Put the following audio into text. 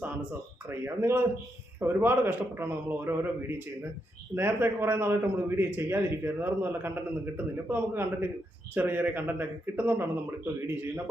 Channel subscribe ചെയ്യുക. നിങ്ങൾ ഒരുപാട് കഷ്ടപ്പെട്ടാണ് നമ്മൾ ഓരോരോ വീഡിയോ ചെയ്യുന്നത്. നേരത്തെ കുറേ നാളായിട്ട് നമ്മൾ വീഡിയോ ചെയ്യാതിരിക്കുകയായിരുന്നു. വേറെ ഒന്നുമല്ല, കണ്ടന്റൊന്നും കിട്ടുന്നില്ല. ഇപ്പോൾ നമുക്ക് കണ്ടന്റ് ചെറിയ ചെറിയ കണ്ടന്റൊക്കെ കിട്ടുന്നതുകൊണ്ടാണ് നമ്മളിപ്പോൾ വീഡിയോ ചെയ്യുന്നത്.